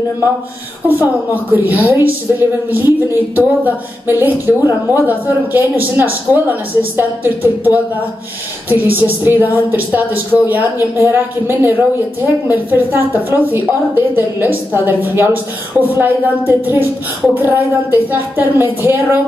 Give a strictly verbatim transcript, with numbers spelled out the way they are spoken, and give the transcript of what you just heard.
Á og fáum okkur í haus, við lifum lífinu í doða með litlu úr að moða, þorum ekki einu sinni að skoða hana sem stendur til boða. Því lýs ég stríða hendur status quo, ég ann ég mér ekki minni ró, ég tek mér fyrir þetta fló, því orðið er laust, það er frjálst og flæðandi tryllt og græðandi, þetta er mitt heró.